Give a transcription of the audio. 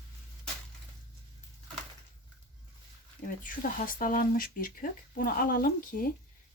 Evet, şu da hastalanmış bir kök. Bunu alalım ki